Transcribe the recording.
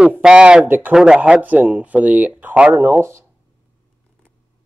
5, Dakota Hudson for the Cardinals.